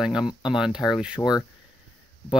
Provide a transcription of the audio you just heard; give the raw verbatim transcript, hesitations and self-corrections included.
I'm, I'm not entirely sure. But